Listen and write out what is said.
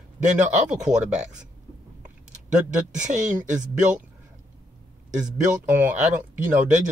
than the other quarterbacks. The team is built on, I don't, you know, they